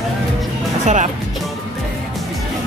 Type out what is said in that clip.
Masarap.